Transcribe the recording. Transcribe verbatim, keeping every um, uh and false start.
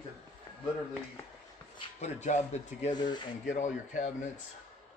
Could literally put a job bid together and get all your cabinets.